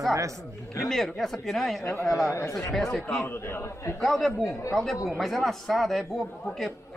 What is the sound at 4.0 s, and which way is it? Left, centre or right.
A man's voice, centre.